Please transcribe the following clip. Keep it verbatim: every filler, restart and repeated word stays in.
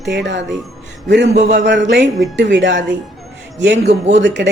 தேடாதே, விரும்புபவர்களை விட்டு விடாதே. ஏங்கும் போது கிடை.